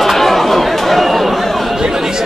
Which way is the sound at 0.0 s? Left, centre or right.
Centre.